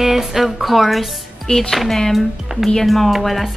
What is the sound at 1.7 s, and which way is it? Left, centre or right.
Speech, centre.